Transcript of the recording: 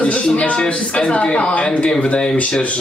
Jeśli znaczy Zrozumiałam, wszystko załapałam. Endgame wydaje mi się, że